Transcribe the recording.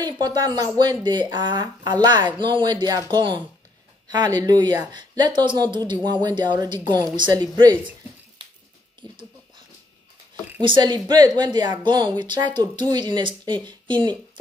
Important now when they are alive, not when they are gone. Hallelujah. Let us not do the one when they are already gone. We celebrate. Give to Papa. We celebrate when they are gone. We try to do it in.